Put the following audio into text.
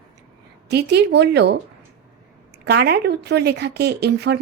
তিতির বলল, কারা রুদ্রলেখাকে?